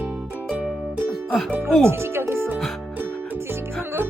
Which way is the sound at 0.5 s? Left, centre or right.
Right.